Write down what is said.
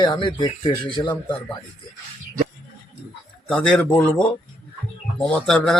আমি দেখতে এসেছিলাম তার বাড়িতে। তাদের বলবো, মমতা ব্যানার্জি।